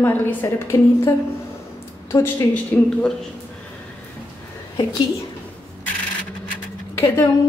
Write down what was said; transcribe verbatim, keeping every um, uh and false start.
Marlice era pequenita, todos têm extintores. Aqui, cada um.